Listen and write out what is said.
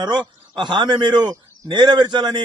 ఆ హామీ మీరు నెరవేర్చాలని.